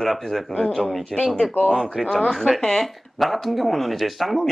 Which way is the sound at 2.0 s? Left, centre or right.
Left.